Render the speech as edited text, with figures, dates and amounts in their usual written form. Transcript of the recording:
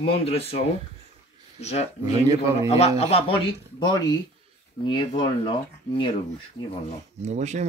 Mądre są, że nie wolno. Ała, ała, boli, boli. Nie wolno, nie rób już, nie wolno. No właśnie.